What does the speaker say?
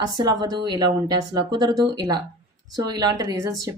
అస్సలు అవ్వదు, ఇలా ఉంటే అసలు కుదరదు, ఇలా. సో ఇలాంటి రీజన్స్.